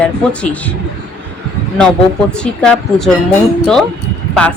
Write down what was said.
25। নবপত্রিকা পুজোর মুহূর্ত 5।